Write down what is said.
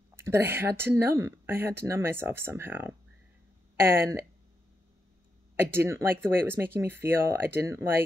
But I had to numb myself somehow. And I didn't like the way it was making me feel. I didn't like